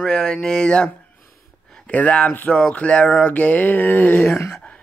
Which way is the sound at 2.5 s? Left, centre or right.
Left.